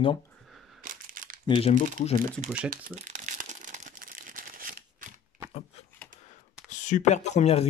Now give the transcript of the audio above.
Énorme. Mais j'aime beaucoup, je vais le mettre sous pochette. Hop. Super première.